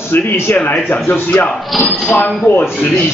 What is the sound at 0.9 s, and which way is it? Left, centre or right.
Speech, left.